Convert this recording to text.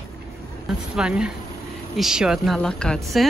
У нас с вами еще одна локация.